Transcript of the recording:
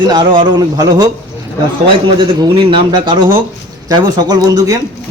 আরও আরও অনেক ভালো হোক এবং সবাই তোমার যাতে ঘুগনির নামটা কারো হোক, চাইবো সকল বন্ধুকে।